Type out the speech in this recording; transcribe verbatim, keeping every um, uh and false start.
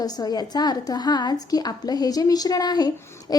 असं. याचा अर्थ हाच की आपलं हे जे मिश्रण आहे.